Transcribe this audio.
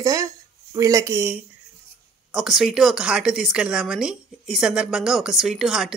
వీళ్ళకి ఒక స్వీటు ఒక హాటు తీసుకెళ్దామని ఈ సందర్భంగా ఒక స్వీటు హాటు.